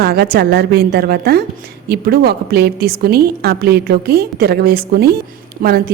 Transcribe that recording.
బాగా చల్లారిపోయిన తర్వాత ఇప్పుడు ఒక ప్లేట్ తీసుకుని ఆ ప్లేట్లోకి తిరగవేసుకుని మనం.